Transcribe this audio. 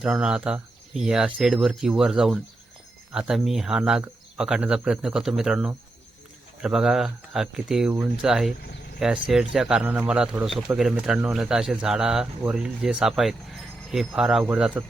मित्रांनो, आता मी या शेडवरती वर जाऊन आता मी हा नाग पकडण्याचा प्रयत्न करतो मित्रांनो. तर बघा, हा किती उंच आहे. या शेडच्या कारणानं मला थोडं सोपं गेलं मित्रांनो, नाही तर असे झाडावरील जे साप आहेत हे फार अवघड जातात.